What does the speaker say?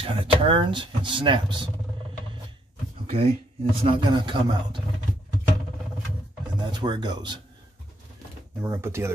Kind of turns and snaps. Okay, and it's not going to come out. And that's where it goes. And we're going to put the other